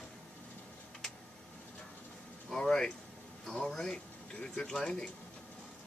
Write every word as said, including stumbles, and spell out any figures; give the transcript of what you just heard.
All right, all right, did a good landing.